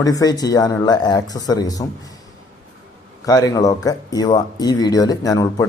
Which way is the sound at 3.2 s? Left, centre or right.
Centre.